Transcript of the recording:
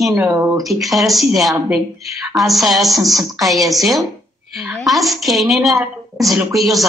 Ur t-ikfi ara Sidi Ṛebbi. Ɣas as-nṣeddeq ayaziḍ. Ɣas kayen azel akk i.